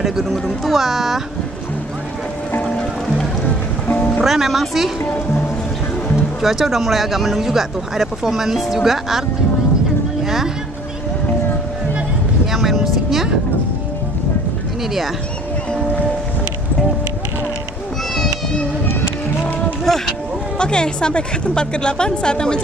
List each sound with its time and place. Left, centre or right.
0.0 s speech: centre
3.8 s music: left
4.2 s speech: centre
5.0 s speech: left
6.4 s speech: centre
10.2 s speech: centre
12.5 s vehicle: centre
19.4 s run: centre
20.5 s a woman's voice: centre